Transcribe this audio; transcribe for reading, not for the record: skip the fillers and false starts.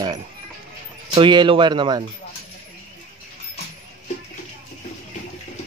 Yan. So, yellow wire naman.